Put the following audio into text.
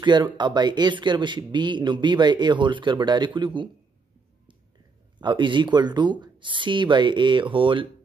Square by a square به شي b، نو b by a whole square به direct ولیکو او is equal to c by a whole.